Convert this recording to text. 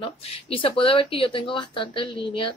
Y se puede ver que yo tengo bastantes líneas.